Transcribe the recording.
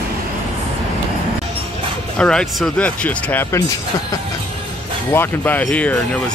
All right, so that just happened. Walking by here and there was